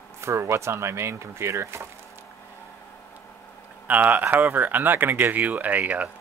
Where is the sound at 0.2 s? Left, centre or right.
Right.